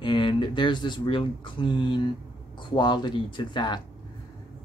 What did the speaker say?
And there's this really clean quality to that.